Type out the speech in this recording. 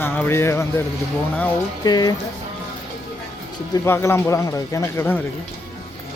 நாங்கள் அப்படியே வந்து எடுத்துகிட்டு போனால் ஓகே, சுற்றி பார்க்கலாம் போகலாம். கிடக்கு எனக்கு இடம் இருக்குது.